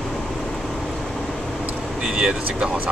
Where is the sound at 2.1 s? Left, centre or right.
Right.